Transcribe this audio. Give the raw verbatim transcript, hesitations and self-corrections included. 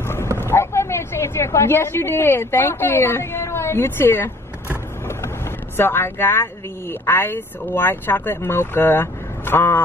Hopefully I managed to answer your question. Yes, you did. Thank you. okay, Have a good one. You too. So I got the iced white chocolate mocha. Um,